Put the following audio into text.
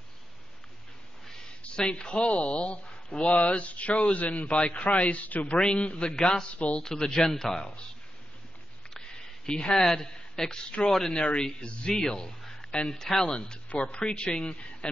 St. Paul was chosen by Christ to bring the gospel to the Gentiles. He had extraordinary zeal and talent for preaching and